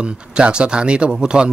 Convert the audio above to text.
จากสถานีตำรวจภูธร